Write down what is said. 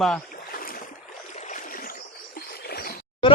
Ma.